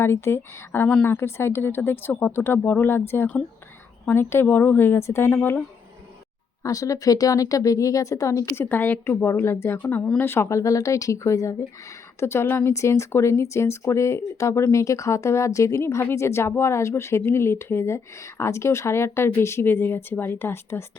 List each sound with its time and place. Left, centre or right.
0.0 s a woman's voice: left
4.9 s speech: left
6.6 s speech: left
8.5 s speech: left
10.5 s speech: left